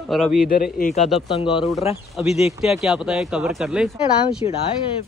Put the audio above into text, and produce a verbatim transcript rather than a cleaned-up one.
और अभी इधर एक आधा पतंग और उड़ रहा है, अभी देखते हैं क्या पता है कवर कर ले।